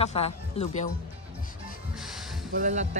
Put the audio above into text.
Cafe. Lubię. Wolę latte.